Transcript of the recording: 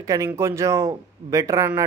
కానీ ఇంకొంచెం బెటర్ అన్న.